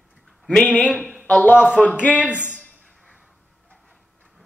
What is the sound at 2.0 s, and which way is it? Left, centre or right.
Speech, left.